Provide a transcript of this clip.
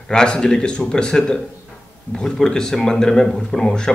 रायसेन जिले के सुप्रसिद्ध भोजपुर के शिव मंदिर में भोजपुर महोत्सव।